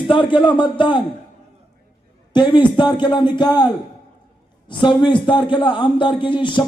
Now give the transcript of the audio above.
तारखेला मतदान, 23 तारखेला निकाल, 26 तारखेला आमदारकीची.